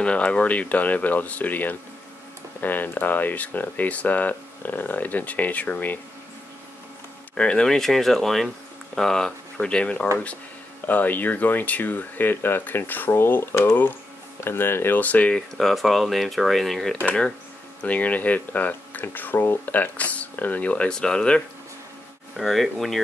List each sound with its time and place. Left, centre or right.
0.0 s speech: centre
7.3 s speech: centre
10.9 s speech: left
15.0 s speech: left
15.3 s speech: centre
17.8 s speech: left
22.4 s speech: centre